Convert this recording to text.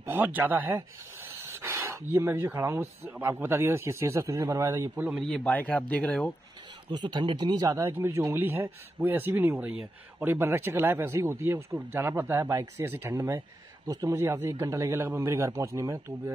बहुत ज़्यादा है। ये मैं भी जो खड़ा हूँ आपको बता दिया, शेरशाह सूरी ने बनवाया था ये पुल। और मेरी ये बाइक है, आप देख रहे हो दोस्तों। ठंड इतनी ज़्यादा है कि मेरी जो उंगली है वो ऐसी भी नहीं हो रही है। और ये वनरक्षक लाइफ ऐसी ही होती है, उसको जाना पड़ता है बाइक से ऐसी ठंड में। दोस्तों मुझे यहाँ से 1 घंटा लगेगा लगभग मेरे घर पहुँचने में। तो।